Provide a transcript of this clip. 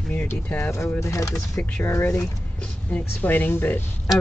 Community tab. I would have had this picture already and explaining, but I